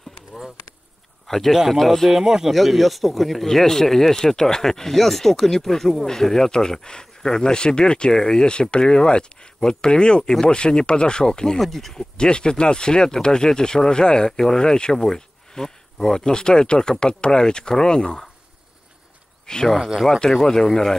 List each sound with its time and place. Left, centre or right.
1.2 s a sound: centre
1.5 s speech: centre
2.1 s speech: centre
2.5 s speech: centre
11.6 s speech: centre
11.9 s speech: centre
19.4 s speech: centre